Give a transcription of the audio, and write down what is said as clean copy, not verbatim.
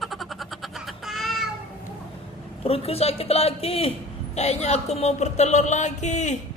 Perutku sakit lagi. Kayaknya aku mau bertelur lagi.